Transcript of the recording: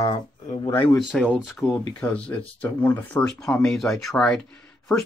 What I would say old school because it's one of the first pomades I tried. First